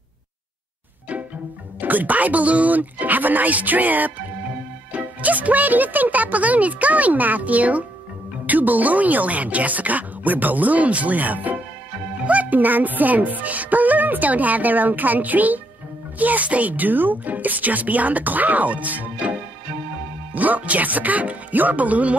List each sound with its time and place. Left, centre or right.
1.8 s speech: right
20.3 s speech: right